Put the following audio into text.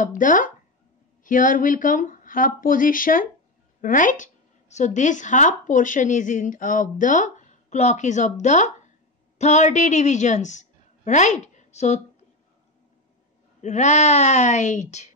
Of the, here will come half position, right? So this half portion is in of the clock is of the 30 divisions, right? So right.